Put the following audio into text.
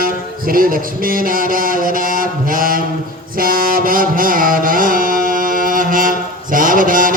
శ్రీ లక్ష్మీనారాయణాభ్యాం సావధానాః సావధాన.